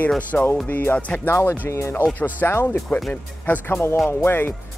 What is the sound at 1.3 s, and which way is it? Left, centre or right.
Speech, left.